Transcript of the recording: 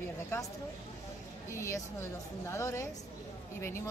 Javier de Castro y es uno de los fundadores y venimos.